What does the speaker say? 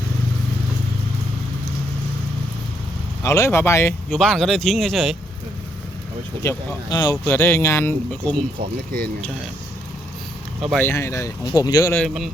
เอาเลยผ้าใบอยู่บ้านก็ได้ทิ้งเฉย เอาไป ๆเก็บเออเผื่อได้งานคุม ของในเคนไง ใช่ผ้าใบให้ได้ของผมเยอะเลยมัน